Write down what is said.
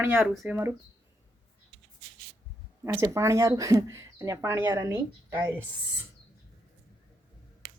પાણીયારું છે અમારું. આ છે પાણીયારું અને આ પાણીયારાની ટાઇલ્સ.